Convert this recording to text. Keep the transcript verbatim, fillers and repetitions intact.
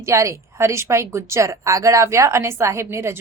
ત્યારે હરીશભાઈ ગુજ્જર આગળ આવ્યા અને સાહેબને રજૂ.